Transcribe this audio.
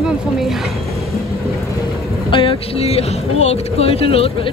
For me. I actually walked quite a lot right.